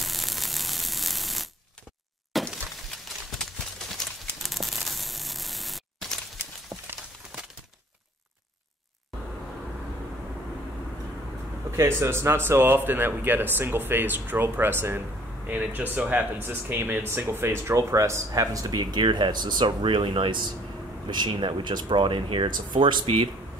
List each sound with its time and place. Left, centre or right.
0.0 s static: centre
2.3 s breaking: centre
4.0 s clip-clop: centre
4.4 s a sound: centre
6.7 s a sound: centre
11.7 s speech: right